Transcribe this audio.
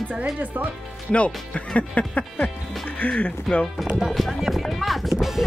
Înțelegeți tot? No. No. Dar ne filmați, nu.